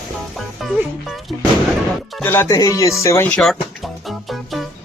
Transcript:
चलाते हैं ये 7 शॉट।